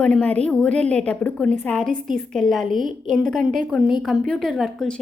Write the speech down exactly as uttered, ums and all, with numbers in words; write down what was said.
మరి ఊరెళ్ళేటప్పుడు కొన్ని శారీస్ తీసుకెళ్ళాలి, ఎందుకంటే కొన్ని కంప్యూటర్ వర్కులు.